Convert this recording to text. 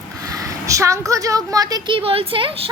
সাংখ্যযোগ মতে কি বলছে?